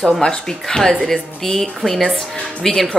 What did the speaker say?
So much because it is the cleanest vegan